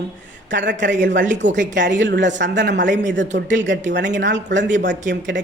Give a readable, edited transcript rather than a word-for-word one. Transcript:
கடற்கரையில் வள்ளி குகைக்கு அருகில் உள்ள சந்தன மலை மீது தொட்டில் கட்டி வணங்கினால் குழந்தை பாக்கியம் கிடைக்கும்.